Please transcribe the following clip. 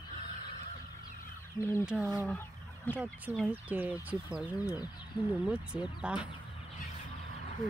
Nên cho chua cái chỉ bỏ rồi mình nhiều mất chế ta.